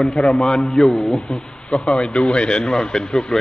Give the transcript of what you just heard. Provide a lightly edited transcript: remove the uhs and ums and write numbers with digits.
นทรมานอยู่ ก็ให้ดูให้เห็นว่ามันเป็นทุกข์ด้วย